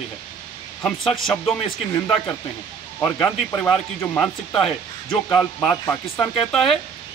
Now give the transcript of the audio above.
है। हम सख्त शब्दों में इसकी निंदा करते हैं और गांधी परिवार की जो मानसिकता है, जो काल बात पाकिस्तान कहता है।